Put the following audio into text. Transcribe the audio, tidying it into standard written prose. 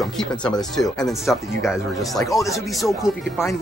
I'm keeping some of this too. And then stuff that you guys were just like, oh, this would be so cool if you could find.